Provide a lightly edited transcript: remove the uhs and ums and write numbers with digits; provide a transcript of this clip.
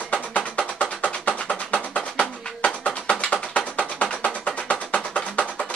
(no speech)